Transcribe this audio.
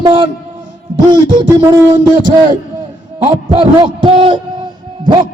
দুইটি মনোনয়ন দিয়েছে। আপনার রক্তে।